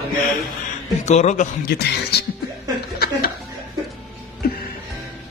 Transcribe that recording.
Kurog akong gito.